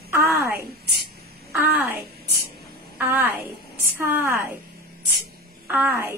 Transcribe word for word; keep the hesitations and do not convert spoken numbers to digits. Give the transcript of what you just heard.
I, T, I, T, I, tie, T, I.